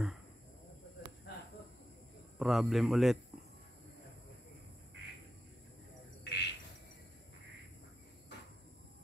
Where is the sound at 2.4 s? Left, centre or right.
Centre.